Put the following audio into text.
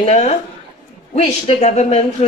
Which the government through